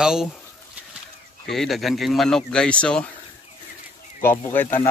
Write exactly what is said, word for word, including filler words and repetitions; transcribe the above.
Okay, daghan kay manok guys oh. Gwapo kay tanaw.